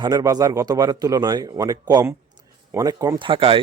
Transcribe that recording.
ধানের বাজার গতবারের তুলনায় অনেক কম, অনেক কম থাকায়।